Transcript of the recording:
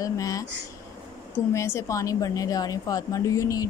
मैं कुएं से पानी भरने जा रही हूँ। Fatima, do you need